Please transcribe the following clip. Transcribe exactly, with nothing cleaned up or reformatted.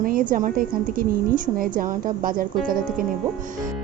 সোনাইয়ের জামাটা এখান থেকে নিয়ে নিই, সোনাইয়ের জামাটা বাজার কলকাতা থেকে নেব।